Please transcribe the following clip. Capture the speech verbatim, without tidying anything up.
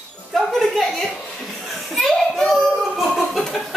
I'm gonna get you. No!